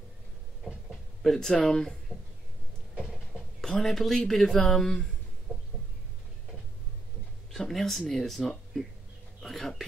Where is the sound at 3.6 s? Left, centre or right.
Centre.